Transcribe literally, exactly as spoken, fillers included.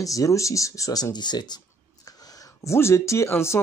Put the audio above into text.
zéro six soixante-dix-sept. Vous étiez ensemble.